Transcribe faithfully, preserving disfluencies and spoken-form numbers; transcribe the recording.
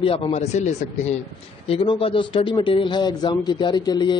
भी आप हमारे से ले सकते हैं। इग्नू का जो स्टडी मटेरियल है एग्जाम की तैयारी के लिए।